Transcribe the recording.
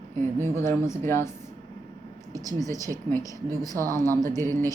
Duygularımızı biraz içimize çekmek, duygusal anlamda derinleşmek.